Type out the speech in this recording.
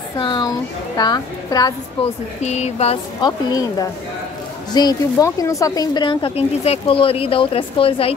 Tá? Frases positivas. Ó que linda. Gente, o bom é que não só tem branca, quem quiser colorida, outras cores, aí.